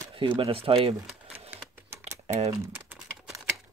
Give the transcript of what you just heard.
Few minutes time.